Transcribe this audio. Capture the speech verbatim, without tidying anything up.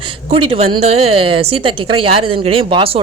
கூட்டிகிட்டு வந்து சீதா கேட்குறா, யார் இதுன்னு கேட்டேன். பாஸோட.